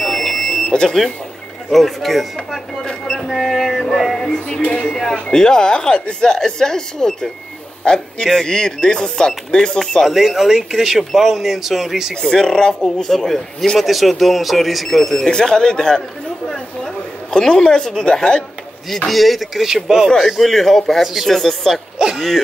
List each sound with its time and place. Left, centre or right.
0.0 s smoke detector: centre
0.7 s speech: centre
4.5 s speech: left
5.3 s a man's voice: centre
10.0 s speech: centre
12.2 s speech: centre
15.2 s a woman's voice: centre
19.0 s speech: centre
20.2 s speech: centre
21.9 s speech: centre